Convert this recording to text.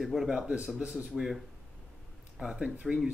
What about this? And this is where I think three New